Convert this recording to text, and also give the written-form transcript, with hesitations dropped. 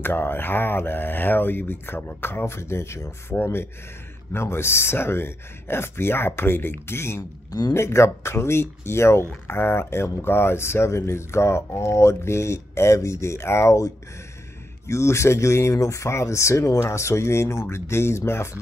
God. How the hell you become a confidential informant? Number 7, FBI play the game. Nigga, please. Yo, I am God. 7 is God all day, every day. Out. You said you ain't even know 5 and 7 when I saw you ain't know the day's math.